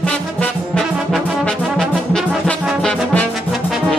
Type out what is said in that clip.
(no speech)